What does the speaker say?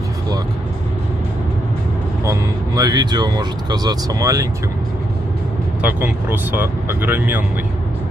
Флаг. Он на видео может казаться маленьким, так он просто огроменный.